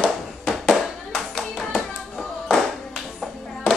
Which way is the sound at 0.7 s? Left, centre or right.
Centre.